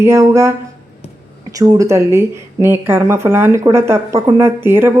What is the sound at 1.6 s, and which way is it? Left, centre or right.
Speech, centre.